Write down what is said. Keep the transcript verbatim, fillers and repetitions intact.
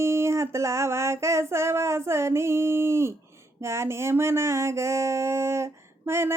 हात लावा कसवासनी, गाणे म्हणा ग म्हणा.